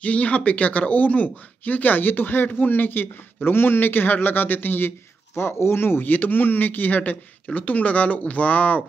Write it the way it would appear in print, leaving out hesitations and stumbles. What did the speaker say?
ये यहाँ पे क्या कर रहा? ओ नो, ये क्या, ये तो हैट मुन्ने की। चलो मुन्ने के हैट लगा देते हैं ये। वाह, ओ नो, ये तो मुन्ने की हैट है। चलो तुम लगा लो। वाह।